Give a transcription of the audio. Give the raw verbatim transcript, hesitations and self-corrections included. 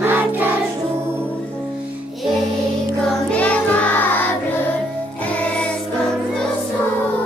Acajou, E comme érable, S comme.